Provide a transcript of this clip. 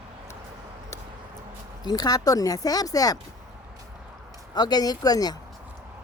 กินคาต้นเนี่ยแซ่บแซ่บ ออร์แกนิกกว่าเนี่ย